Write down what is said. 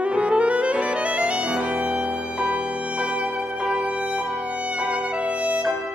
(no speech)